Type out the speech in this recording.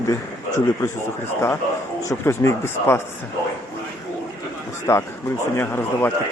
Люди чули про Ісуса Христа, щоб хтось міг би спастися. Ось так. Будемо сьогодні роздавати.